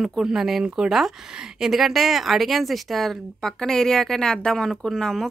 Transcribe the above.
అనుకుంటున్నాను నేను కూడా. ఎందుకంటే అడిగాను సిస్టర్, పక్కన ఏరియాకైనా వేద్దాం అనుకున్నాము.